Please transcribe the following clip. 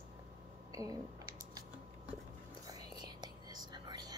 And I can't take this. I've already